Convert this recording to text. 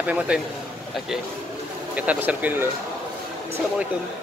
Apa yang motoin? Oke, kita berselfie dulu. Assalamualaikum.